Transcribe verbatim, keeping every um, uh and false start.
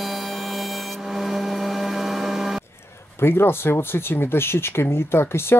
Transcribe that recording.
Поигрался я вот с этими дощечками и так, и сяк.